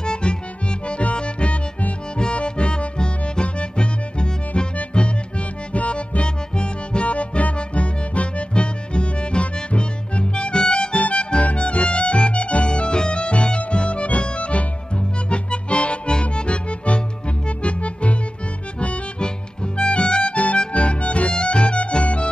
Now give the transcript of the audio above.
(no speech)